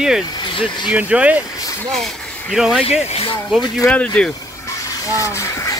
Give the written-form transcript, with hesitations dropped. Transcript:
Here, you enjoy it? No. You don't like it? No. What would you rather do?